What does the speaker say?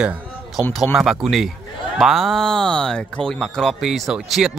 ធំធំណាស់បាទគូនេះបាទខូចមកគ្រាប់ពីសុជាតិ។